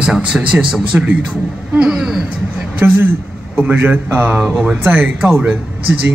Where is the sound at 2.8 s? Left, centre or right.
Right.